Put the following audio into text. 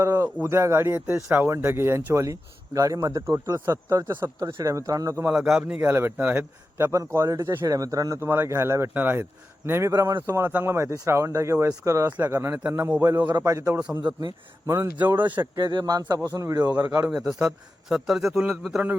तर उद्या गाडी येते श्रावण ढगे यांचीवाली. गाडीमध्ये टोटल 70च्या 70 शेळ्या मित्रांनो तुम्हाला गाभणी घ्यायला भेटणार आहेत. त्या पण क्वालिटीच्या शेळ्या मित्रांनो तुम्हाला घ्यायला भेटणार आहेत. नेहमीप्रमाणे तुम्हाला चांगलं माहिती आहे, श्रावण ढगे वयस्कर असल्याकारणाने त्यांना मोबाईल वगैरे पाहिजे तेवढं समजत नाही, म्हणून जेवढं शक्य आहे ते माणसापासून व्हिडिओ वगैरे काढून घेत असतात. 70च्या तुलनेत मित्रांनो.